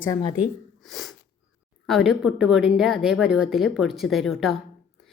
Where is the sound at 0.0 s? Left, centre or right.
Centre.